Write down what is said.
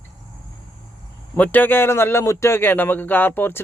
മുറ്റമൊക്കെ ആയാലും നല്ല മുറ്റമൊക്കെയാണ്. നമുക്ക് കാർ പോർച്ച്.